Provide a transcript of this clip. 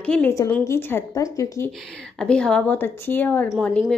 के ले चलूँगी छत पर, क्योंकि अभी हवा बहुत अच्छी है और मॉर्निंग में।